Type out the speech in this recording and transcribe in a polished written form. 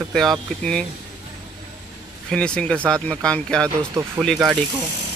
सकते हैं आप कितनी फिनिशिंग के साथ में काम किया है दोस्तों फुली गाड़ी को।